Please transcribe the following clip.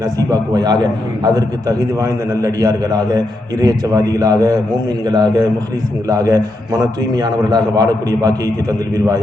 நசீபாக்குவாயாக. அதற்கு தகுதி வாய்ந்த நல்லடியார்களாக, இறையச்சவாதிகளாக, மூமின்களாக, முஹ்லிஸீன்களாக, மன தூய்மையானவர்களாக வாழக்கூடிய பாக்கியத்தை தந்திருவாயாக.